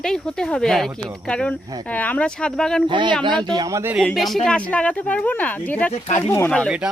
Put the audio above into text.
এটাই হতে হবে আর কি, কারণ আমরা ছাদ বাগান করি, আমরা তো আমাদের এই বেশি গাছ লাগাতে পারবো না, যেটা কাটিমন আম, এটা।